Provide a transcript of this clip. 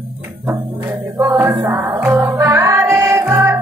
गोसा।